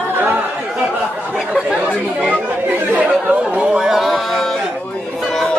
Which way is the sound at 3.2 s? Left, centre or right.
Centre.